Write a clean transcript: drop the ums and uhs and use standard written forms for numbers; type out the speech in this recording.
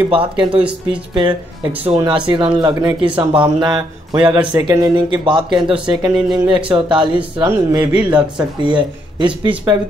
बात करें तो इस पिच पे 179 रन लगने की संभावना है। वहीं अगर सेकेंड इनिंग की बात करें तो सेकेंड इनिंग में 148 रन में भी लग सकती है। इस पिच पे अभी।